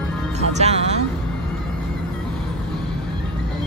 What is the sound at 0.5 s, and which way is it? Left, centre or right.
Speech, centre.